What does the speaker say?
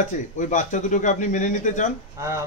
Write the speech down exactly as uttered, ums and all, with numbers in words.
আছে, ওই বাচ্চা দুটোকে আপনি মেনে নিতে চান? হ্যাঁ।